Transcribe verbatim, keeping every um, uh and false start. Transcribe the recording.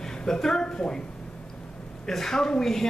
The third point is how do we